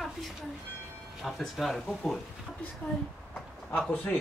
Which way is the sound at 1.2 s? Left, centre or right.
Centre.